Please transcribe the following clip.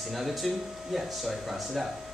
See another 2? Yes, so I cross it out.